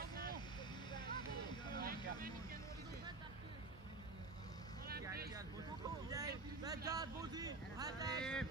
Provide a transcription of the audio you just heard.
Figyelj, vedd át, Bozi! Hetes!